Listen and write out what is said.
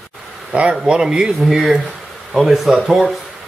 All right, what I'm using here on this Torx